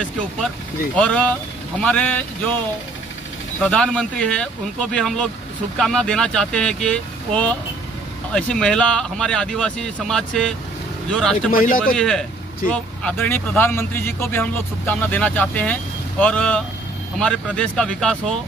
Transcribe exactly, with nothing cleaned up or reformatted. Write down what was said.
इसके ऊपर और हमारे जो प्रधानमंत्री है उनको भी हम लोग शुभकामना देना चाहते हैं कि वो ऐसी महिला हमारे आदिवासी समाज से जो राष्ट्रपति बनी है, तो आदरणीय प्रधानमंत्री जी को भी हम लोग शुभकामना देना चाहते हैं और हमारे प्रदेश का विकास हो।